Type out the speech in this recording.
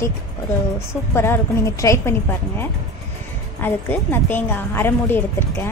ஒரு சூப்பராக இருக்கும், நீங்கள் ட்ரை பண்ணி பாருங்கள். அதுக்கு நான் தேங்காய் அரை மூடி எடுத்திருக்கேன்.